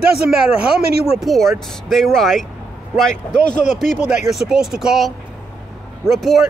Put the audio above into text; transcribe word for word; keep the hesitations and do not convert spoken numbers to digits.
Doesn't matter how many reports they write, right? Those are the people that you're supposed to call. Report.